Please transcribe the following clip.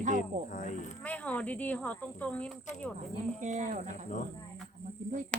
เด่นไทย ไม่ห่อดีๆห่อตรงๆนี้มันก็หยดเลย ยิ้มแก้วนะคะ เนาะ มากินด้วยกัน